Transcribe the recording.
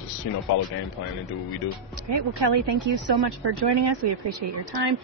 Just, follow game plan and do what we do. Great. Well, Kelly, thank you so much for joining us. We appreciate your time.